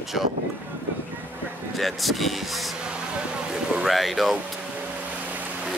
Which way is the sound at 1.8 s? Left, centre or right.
Centre.